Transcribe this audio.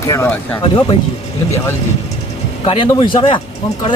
બસ, હા. હજુ પછી એટલે બેહવા દે. કાર્ય તો ઈશારો યા આમ કરે.